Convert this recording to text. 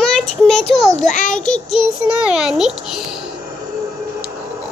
Artık Mete oldu. Erkek cinsini öğrendik.